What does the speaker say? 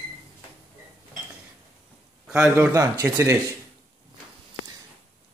Koridordan keçirik.